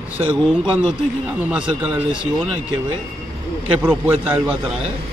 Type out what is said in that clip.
Según cuando esté llegando más cerca de la elección, hay que ver qué propuesta él va a traer.